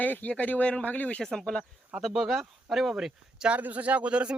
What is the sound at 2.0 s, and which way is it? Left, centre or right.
Speech, centre.